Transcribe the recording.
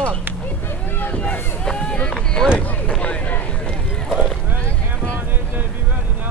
Ready, camera on AJ, be ready now.